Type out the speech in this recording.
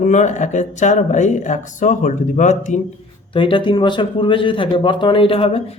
1/4 by 100 whole to the power 3। তো এটা 3 বছর পূর্বে যদি থাকে, বর্তমানে এটা হবে।